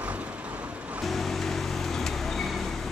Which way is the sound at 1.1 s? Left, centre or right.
Centre.